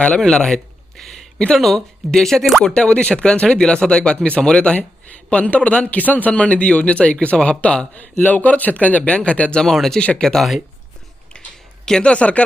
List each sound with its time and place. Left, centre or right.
0.2 s speech: centre
7.9 s speech: left; by 10.0 s centre
10.0 s speech: centre
10.2 s speech: centre
11.9 s speech: centre